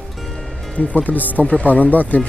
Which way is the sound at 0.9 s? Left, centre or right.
Left.